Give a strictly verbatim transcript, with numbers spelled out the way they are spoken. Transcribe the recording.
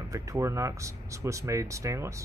Victorinox Swiss-made stainless.